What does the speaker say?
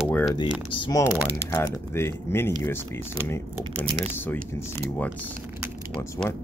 Where the small one had the mini USB. So let me open this so you can see what's what.